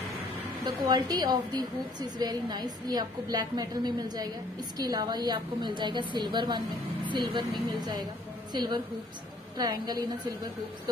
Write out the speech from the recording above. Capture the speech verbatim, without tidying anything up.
The quality of the hoops is very nice. ये आपको black metal में मिल जाएगा। इसके अलावा ये आपको मिल जाएगा सिल्वर वन में, सिल्वर में मिल जाएगा, silver hoops, triangle in a silver hoops.